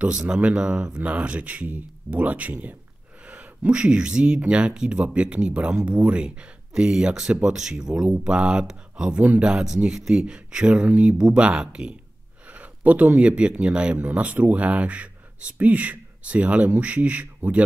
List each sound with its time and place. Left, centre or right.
0.0 s speech: centre
9.2 s speech: right
9.5 s speech: centre